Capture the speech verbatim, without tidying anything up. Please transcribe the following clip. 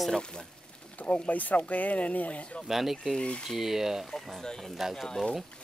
ស្រុកបាទ ត្បូងបីស្រុកគេនេះ។ បាទនេះគឺជាបាទរណ្ដៅត្បូង។